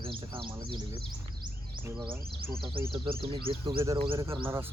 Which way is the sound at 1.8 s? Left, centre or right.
Centre.